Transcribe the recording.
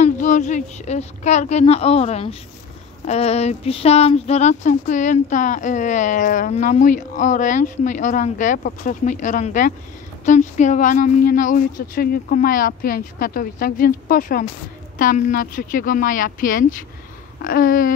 Złożyć skargę na Orange. Pisałam z doradcą klienta na mój Orange, mój Orange, poprzez mój Orange. Tam skierowano mnie na ulicę 3 Maja 5 w Katowicach, więc poszłam tam na 3 Maja 5.